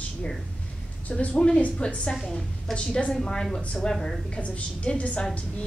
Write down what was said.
Year. So this woman is put second, but she doesn't mind whatsoever, because if she did decide to be